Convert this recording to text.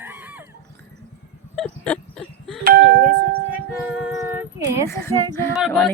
কে এসেছে গো? কে এসেছে গো?